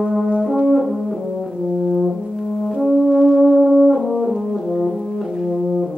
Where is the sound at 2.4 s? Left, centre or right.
Centre.